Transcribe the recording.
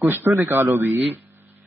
कुछ तो निकालो भी।